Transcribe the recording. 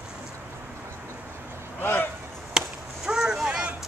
Turn.